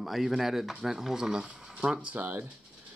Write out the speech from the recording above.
I even added vent holes on the front side.